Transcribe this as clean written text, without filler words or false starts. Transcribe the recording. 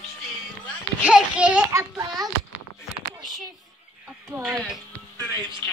Can I get a bug? Bushes, a bug.